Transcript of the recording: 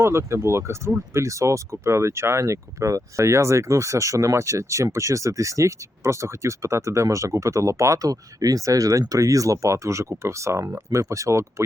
Не було каструль, пилісос купили, чайник купили. Я заікнувся, що нема чим почистити сніг. Просто хотів спитати, де можна купити лопату. І він в цей же день привіз лопату, вже купив сам. Ми в посілок.